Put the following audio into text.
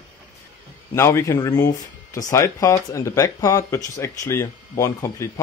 Now we can remove the side parts and the back part, which is actually one complete part.